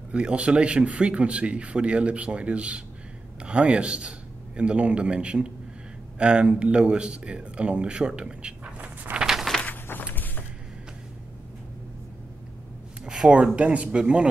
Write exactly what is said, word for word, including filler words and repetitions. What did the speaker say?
The oscillation frequency for the ellipsoid is highest in the long dimension and lowest along the short dimension. For dense but mono